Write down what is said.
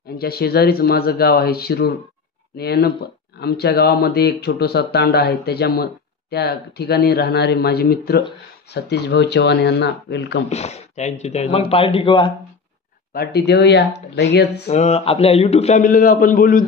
यांच्या शेजारीच माझं गाव आहे शिरूर. यानं आमच्या गावामध्ये एक छोटंसा तांडा आहे, त्या ठिकाणी राहणारे माझे मित्र सतीश भाऊ चव्हाण यांना welcome. Thank you, thank you. Mug party केव्हा? पार्टी देऊया लगेच. आपल्या यूट्यूब फॅमिलीला आपण बोलू.